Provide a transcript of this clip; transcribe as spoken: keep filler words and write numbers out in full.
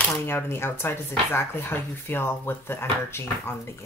Playing out in the outside is exactly how you feel with the energy on the